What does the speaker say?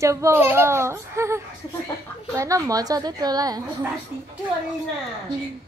Cho vô. Phải nó mở cho tôi trở lại.